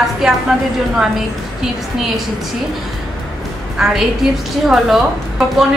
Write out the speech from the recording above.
আজকে আপনাদের জন্য আমি টিপস নিয়ে এসেছি, আর এই টিপসটি হলো 15।